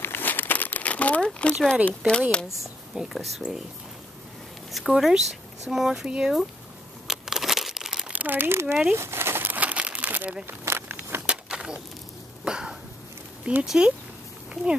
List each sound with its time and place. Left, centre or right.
0.0 s crumpling: left; by 1.8 s centre
1.9 s speech: centre
2.6 s speech: centre
4.7 s speech: centre
7.1 s crumpling: centre
8.1 s speech: right
8.9 s crumpling: right
10.4 s a sound: right
11.2 s a sound: centre
13.7 s speech: centre